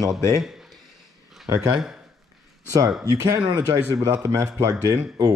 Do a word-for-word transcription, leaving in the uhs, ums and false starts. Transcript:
Not there. Okay. So you can run a J Z without the M A F plugged in. Oh,